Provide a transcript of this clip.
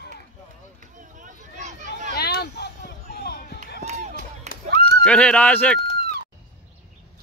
Down. Good hit, Isaac.